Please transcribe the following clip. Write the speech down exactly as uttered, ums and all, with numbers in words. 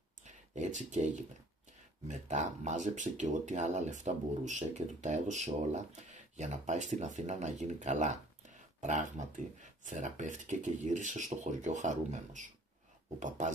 Έτσι και έγινε. Μετά μάζεψε και ό,τι άλλα λεφτά μπορούσε και του τα έδωσε όλα για να πάει στην Αθήνα να γίνει καλά. Πράγματι, θεραπεύτηκε και γύρισε στο χωριό χαρούμενος. Ο παπάς.